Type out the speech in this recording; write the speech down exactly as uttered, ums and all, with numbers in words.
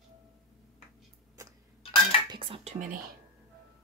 Oh, it picks up too many.